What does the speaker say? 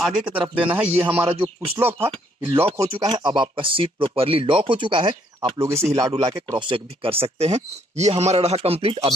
आगे की तरफ देना है। ये हमारा जो पुश लॉक था ये लॉक हो चुका है। अब आपका seat properly lock हो चुका है। आप लोग इसे हिला डुला के क्रॉस चेक भी कर सकते हैं। ये हमारा रहा कंप्लीट। अब।